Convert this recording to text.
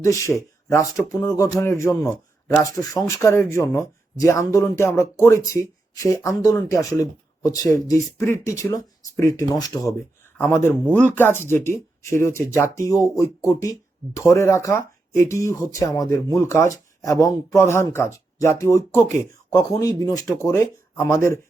উদ্দেশ্যে রাষ্ট্র পুনর্গঠনের জন্য, রাষ্ট্র সংস্কারের জন্য যে আন্দোলনটি আমরা করেছি, সেই আন্দোলনটি আসলে হচ্ছে যে স্পিরিটটি ছিল, স্পিরিটটি নষ্ট হবে। আমাদের মূল কাজ যেটি, সেটি হচ্ছে জাতীয় ঐক্যটি ধরে রাখা। এটি হচ্ছে আমাদের মূল কাজ এবং প্রধান কাজ। জাতীয় ঐক্যকে কখনোই বিনষ্ট করে আমাদের।